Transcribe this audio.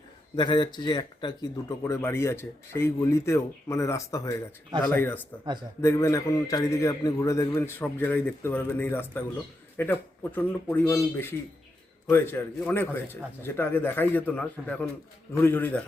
দেখা যাচ্ছে যে একটা কি দুটো করে বাড়ি আছে, সেই গলিতেও মানে রাস্তা হয়ে গেছে, ঢালাই রাস্তা। দেখবেন এখন চারিদিকে আপনি ঘুরে দেখবেন, সব জায়গায় দেখতে পারবেন এই রাস্তাগুলো। এটা প্রচণ্ড পরিমাণ বেশি হয়েছে আর কি, অনেক হয়েছে, যেটা আগে দেখাই যেত না সেটা এখন ঝুড়ি ঝুড়ি দেখা।